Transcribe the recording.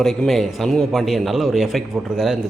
வரைக்குமே சண்முக பாண்டியன் நல்ல ஒரு எஃபெக்ட் போட்டிருக்காரு. இந்த.